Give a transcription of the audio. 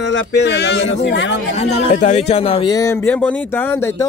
La piedra, la buena Simeón. Esta bicha anda bien, bien bonita, anda y todo.